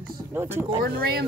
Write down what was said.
No, two Gordon Ramsay.